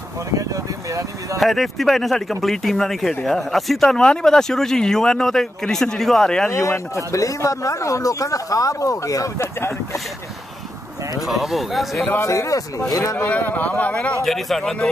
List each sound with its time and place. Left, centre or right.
1.4 s speech: centre
6.5 s speech: left
11.1 s speech: centre
12.3 s speech: left
13.2 s speech: left
14.2 s speech: centre